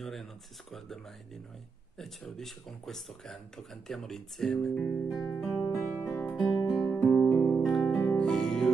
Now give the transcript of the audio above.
Signore non si scorda mai di noi e ce lo dice con questo canto, cantiamolo insieme. Io.